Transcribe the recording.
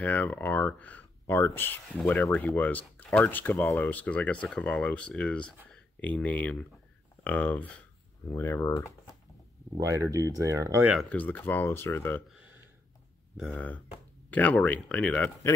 Have our Arch, whatever he was, Arch Kavalos, because I guess the Kavalos is a name of whatever rider dudes they are. Oh yeah, because the Kavalos are the cavalry. I knew that.